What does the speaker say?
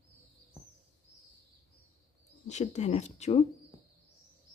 نشد هنا في الثوب.